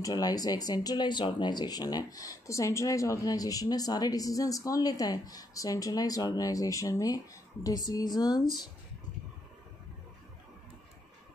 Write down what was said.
एक centralised organisation है, तो सेंट्रलाइज्ड ऑर्गेनाइजेशन में सारे डिसीजंस कौन लेता है? सेंट्रलाइज्ड ऑर्गेनाइजेशन में डिसीजंस।